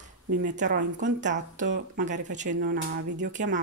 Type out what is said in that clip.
Mi metterò in contatto, magari facendo una videochiamata.